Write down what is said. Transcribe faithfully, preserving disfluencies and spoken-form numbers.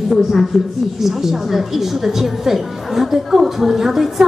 做下去，继续小小的艺术的天分，你要对构图，你要对造。